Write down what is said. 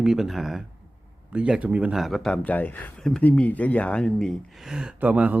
มีปัญหา หรืออยากจะมีปัญหาก็ตามใจ ไม่มีก็อย่าให้มันมี ต่อมาของ